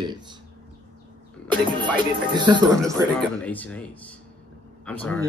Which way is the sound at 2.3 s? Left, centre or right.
Centre.